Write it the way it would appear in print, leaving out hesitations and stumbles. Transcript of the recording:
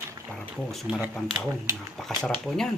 Para po sumarap ang tahong. Napakasarap po niyan.